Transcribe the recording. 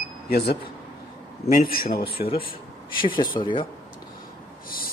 Yazıp menü tuşuna basıyoruz. Şifre soruyor.